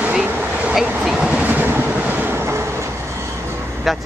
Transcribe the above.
The 80. That